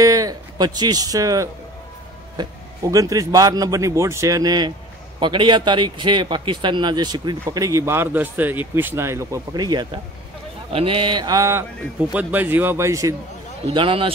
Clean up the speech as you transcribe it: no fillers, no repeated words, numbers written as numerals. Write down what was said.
25 29 12 નંબરની બોટ છે અને પકડ્યા તારીખ છે પાકિસ્તાનના જે સિક્યુરિટી પકડી ગઈ 12/10/21ના એ લોકો પકડી ગયા હતા. અને આ ભૂપતભાઈ જીવાભાઈ છે ઉદાણાના.